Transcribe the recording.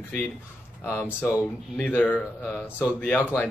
Feed. So the alkaline